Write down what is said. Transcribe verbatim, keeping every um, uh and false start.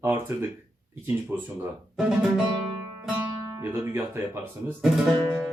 Artırdık ikinci pozisyonda. Ya da dügahta yaparsanız.